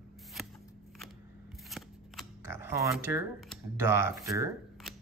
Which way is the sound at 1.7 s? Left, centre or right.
Centre.